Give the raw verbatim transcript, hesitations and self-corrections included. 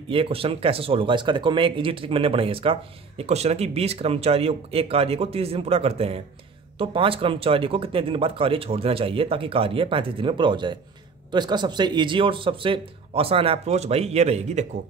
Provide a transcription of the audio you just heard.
ये क्वेश्चन कैसे सॉल्व होगा इसका। देखो मैं एक इजी ट्रिक मैंने बनाई है इसका। एक क्वेश्चन है कि बीस कर्मचारियों एक कार्य को तीस दिन पूरा करते हैं, तो पांच कर्मचारियों को कितने दिन बाद कार्य छोड़ देना चाहिए ताकि कार्य पैंतीस दिन में पूरा हो जाए। तो इसका सबसे ईजी और सबसे आसान अप्रोच भाई ये रहेगी। देखो।